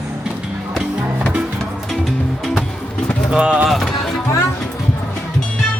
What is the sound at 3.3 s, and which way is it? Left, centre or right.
Speech, centre.